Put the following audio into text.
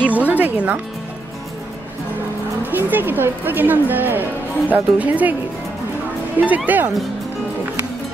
이 무슨 색이나? 흰색이 더 예쁘긴 한데. 나도 흰색 때 안.